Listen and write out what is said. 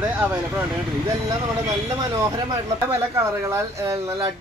Available ആണ് കേട്ടോ. ഇതെല്ലാം നമ്മുടെ നല്ല മനോഹരമായിട്ടുള്ള പല കളറുകളാൽ നല്ല.